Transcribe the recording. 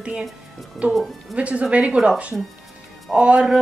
हैं, तो which is a very good option. और।